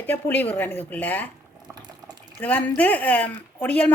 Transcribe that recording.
புளி விடுறேன் இதுக்குள்ளே. இது வந்து ஒடியல்.